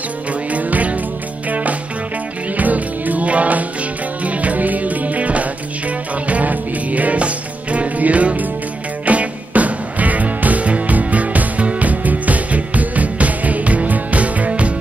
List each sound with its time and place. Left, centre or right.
0.5 s music: right